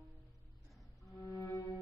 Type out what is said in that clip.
(no speech)